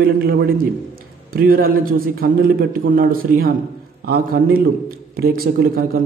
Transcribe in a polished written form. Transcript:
నిలబడింది. ప్రియురాలిని చూసి కన్నీళ్లు పెట్టుకున్నాడు శ్రీహాన్. ఆ కన్నీళ్లు ప్రేక్షకుల.